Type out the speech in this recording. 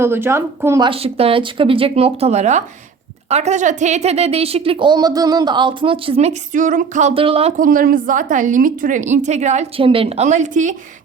Alacağım konu başlıklarına çıkabilecek noktalara. Arkadaşlar, TYT'de değişiklik olmadığının da altını çizmek istiyorum. Kaldırılan konularımız zaten limit, türev, integral, çemberin analitiği.